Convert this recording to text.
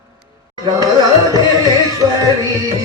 Rajeshwari.